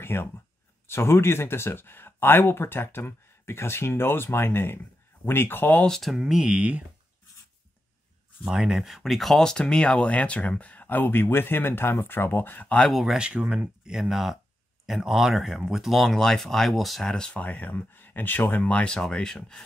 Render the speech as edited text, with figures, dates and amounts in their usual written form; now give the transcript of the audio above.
Him. So who do you think this is? I will protect him because he knows my name. When he calls to me, my name. When he calls to me, I will answer him. I will be with him in time of trouble. I will rescue him and honor him. With long life, I will satisfy him and show him my salvation.